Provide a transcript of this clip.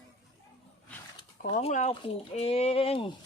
ของเราปลูกเอง